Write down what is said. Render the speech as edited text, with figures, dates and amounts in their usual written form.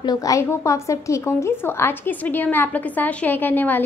लोग? I hope आप सब ठीक होंगे। सो आज की इस वीडियो में आप लोग के साथ शेयर करने वाली।